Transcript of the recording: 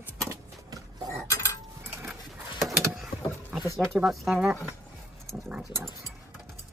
I just your two bolts standing up. There's my two bolts.